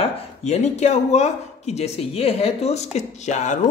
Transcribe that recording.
यानी क्या हुआ कि जैसे ये है तो उसके चारों।